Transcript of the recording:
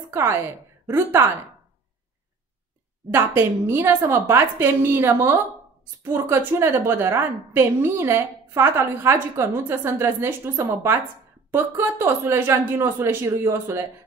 Scaie, râtane. Dar pe mine să mă bați pe mine, mă? Spurcăciune de bădăran? Pe mine, fata lui Hagi Cănuță, să îndrăznești tu să mă bați? Păcătosule, janghinosule și râiosule!